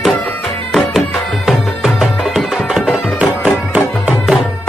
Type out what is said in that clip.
(no speech)